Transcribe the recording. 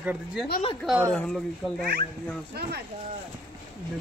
कर दीजिए। और हम लोग निकल रहे हैं यहाँ से।